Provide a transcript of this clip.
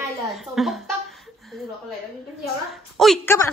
Hai lần xong bóc tóc. Ui các bạn.